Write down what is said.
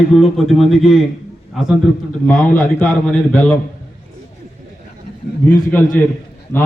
నాయకుల్లో కొద్దిమందికి అసంతృప్తి ఉంటుంది. మామూలు అధికారం అనేది బెల్లం, మ్యూజికల్ చైర్.